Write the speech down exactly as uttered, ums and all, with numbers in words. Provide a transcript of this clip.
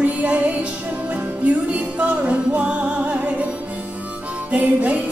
Creation with beauty far and wide. They raise.